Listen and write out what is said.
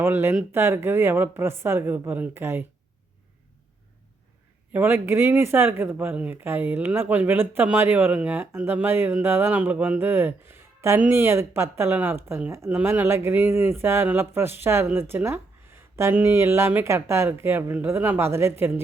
எவ்வளோ லென்த்தாக இருக்குது, எவ்வளோ ஃப்ரெஷ்ஷாக இருக்குது பாருங்கள் காய். எவ்வளோ க்ரீனிஷாக இருக்குது பாருங்கள் காய். இல்லைன்னா கொஞ்சம் வெளுத்த மாதிரி வருங்க. அந்த மாதிரி இருந்தால் தான் நம்மளுக்கு வந்து தண்ணி அதுக்கு பத்தலைன்னு அர்த்தங்க. இந்த மாதிரி நல்லா க்ரீனிஷாக நல்லா ஃப்ரெஷ்ஷாக இருந்துச்சுன்னா தண்ணி எல்லாமே கரெக்டாக இருக்குது அப்படின்றது நம்ம அதிலே தெரிஞ்சு.